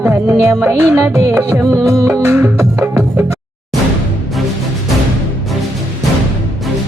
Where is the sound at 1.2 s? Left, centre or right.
Right.